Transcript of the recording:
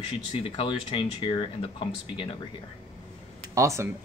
We should see the colors change here and the pumps begin over here. Awesome.